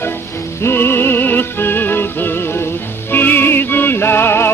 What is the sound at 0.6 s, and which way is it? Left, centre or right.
Music, left.